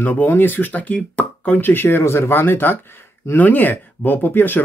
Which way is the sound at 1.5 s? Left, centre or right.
Left.